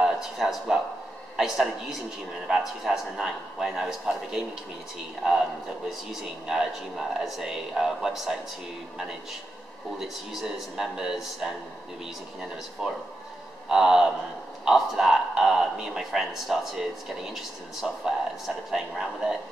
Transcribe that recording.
2000, well, I started using Joomla in about 2009 when I was part of a gaming community that was using Joomla as a website to manage all its users and members, and we were using Kunena as a forum. After that, me and my friends started getting interested in the software and started playing around with it.